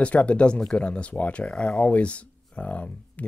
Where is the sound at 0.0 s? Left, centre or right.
Left.